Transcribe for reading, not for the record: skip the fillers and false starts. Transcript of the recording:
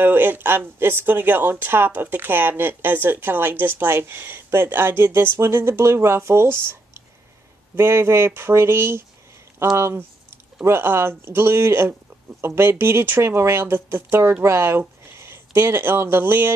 It's going to go on top of the cabinet as a kind of like displayed. But I did this one in the blue ruffles. Very, very pretty. Glued, beaded trim around the third row. Then on the lid,